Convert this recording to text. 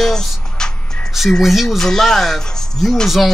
See, when he was alive, you was on.